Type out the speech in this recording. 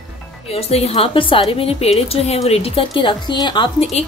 तो यहाँ पर सारे मैंने पेड़े जो हैं वो रेडी करके रख लिए हैं। आपने एक